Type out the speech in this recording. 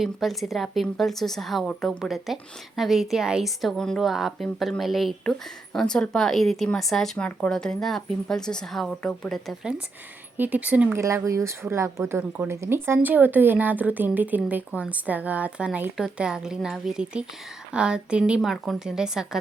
Pimples ಇದ್ದರೆ ಆ pimples ಸಹ ಹೊರ್ಟೋಗ್ಬಿಡುತ್ತೆ. ನಾವು ಈ ರೀತಿ ಐಸ್ ತೊಗೊಂಡು ಆ ಪಿಂಪಲ್ ಮೇಲೆ ಇಟ್ಟು ಒಂದು ಸ್ವಲ್ಪ ಈ ರೀತಿ ಮಸಾಜ್ ಮಾಡ್ಕೊಳ್ಳೋದ್ರಿಂದ ಆ ಪಿಂಪಲ್ಸು ಸಹ ಹೊರ್ಟೋಗ್ಬಿಡುತ್ತೆ ಫ್ರೆಂಡ್ಸ್. ಈ ಟಿಪ್ಸು ನಿಮಗೆಲ್ಲರಿಗೂ ಯೂಸ್ಫುಲ್ ಆಗ್ಬೋದು ಅಂದ್ಕೊಂಡಿದ್ದೀನಿ. ಸಂಜೆ ಹೊತ್ತು ಏನಾದರೂ ತಿಂಡಿ ತಿನ್ನಬೇಕು ಅನಿಸಿದಾಗ ಅಥವಾ ನೈಟ್ ಹೊತ್ತೇ ಆಗಲಿ, ನಾವು ಈ ರೀತಿ ತಿಂಡಿ ಮಾಡ್ಕೊಂಡು ತಿಂದರೆ ಸಖತ್.